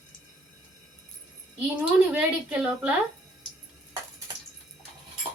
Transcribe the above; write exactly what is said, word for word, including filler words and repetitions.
ఈ నూనె వేడెక్కే లోపల.